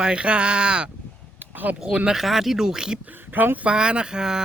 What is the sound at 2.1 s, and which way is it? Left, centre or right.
Speech, centre.